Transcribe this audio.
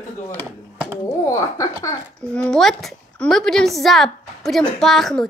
О! Вот мы будем пахнуть.